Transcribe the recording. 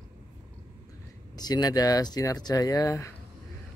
Di sini ada Sinar Jaya.